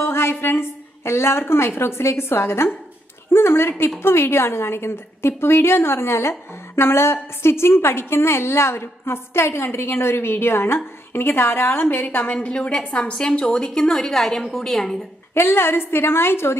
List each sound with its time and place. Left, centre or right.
0.0 s a sound: left
1.5 s a woman's voice: left
12.4 s a woman's voice: left; by 15.0 s centre
15.3 s a woman's voice: left